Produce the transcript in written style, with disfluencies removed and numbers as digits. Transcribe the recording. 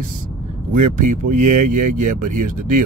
We're people. Yeah, but here's the deal.